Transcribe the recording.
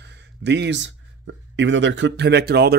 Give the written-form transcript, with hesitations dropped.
These, even though they're connected all their